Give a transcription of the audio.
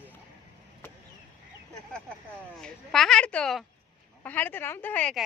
পাহাড় তো, পাহাড় তো নামতে হয় একা।